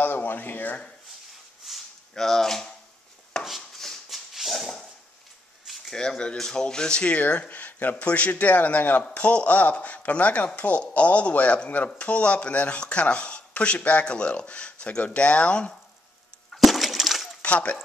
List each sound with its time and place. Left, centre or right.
0.0 s a sound: left
1.6 s a sound: centre
2.1 s speech: centre
3.3 s chopping: centre
3.7 s dog: centre
5.7 s a sound: centre
5.9 s speech: centre
16.5 s breaking: centre
17.4 s speech: left